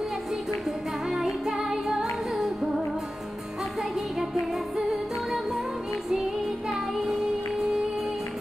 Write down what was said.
悔しくて泣いた夜を朝日が照らすドラマにしたい。